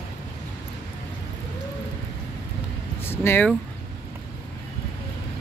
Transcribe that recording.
It's new.